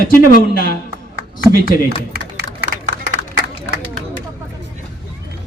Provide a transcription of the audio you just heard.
सचिन भाऊंना शुभेच्छा द्यायच्या.